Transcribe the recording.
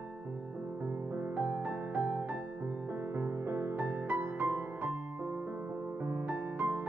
(no speech)